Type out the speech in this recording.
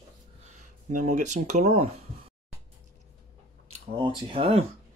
And then we'll get some colour on. Righty ho.